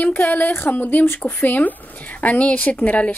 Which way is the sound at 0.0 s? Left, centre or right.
Left.